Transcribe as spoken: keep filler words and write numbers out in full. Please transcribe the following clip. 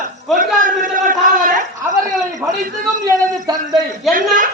கொண்டாடு மிருதமா டாவர. அவர்களை படைத்ததும் எனது தந்தை. என்ன?